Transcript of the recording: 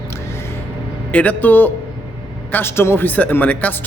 এটা তো custom officer, মানে কাস্টম।